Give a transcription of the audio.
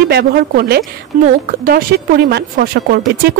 ব্যবহার করলে মুখ 10 পরিমাণ ফর্সা করবে। যে।